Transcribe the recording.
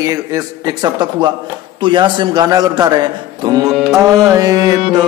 ये एक सप्तक हुआ। तो यहाँ से हम गाना अगर उठा रहे हैं, तुम आए तो।